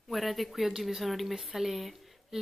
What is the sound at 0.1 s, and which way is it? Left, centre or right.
A woman's voice, centre.